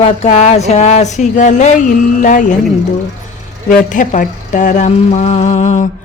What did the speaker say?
ಅವಕಾಶ ಸಿಗಲೇ ಇಲ್ಲ ಎಂದು ವ್ಯಥೆಪಟ್ಟರಮ್ಮ.